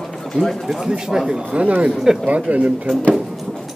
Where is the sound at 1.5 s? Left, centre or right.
Right.